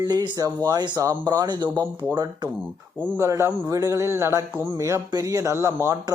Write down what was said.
வெள்ளி, செவ்வாய் சாம்பிராணி தூபம் போடட்டும். உங்களிடம் வீடுகளில் நடக்கும் மிகப்பெரிய நல்ல மாற்றம்.